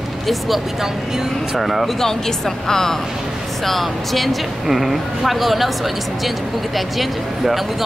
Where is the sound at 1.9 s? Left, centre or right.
Centre.